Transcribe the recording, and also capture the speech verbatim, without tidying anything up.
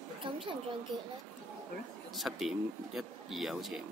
咁陳俊傑呢？七點一二啊，好似。